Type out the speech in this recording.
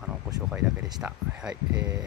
ご紹介だけでした。はい。